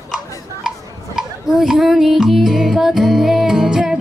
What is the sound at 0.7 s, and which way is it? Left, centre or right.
Music, centre.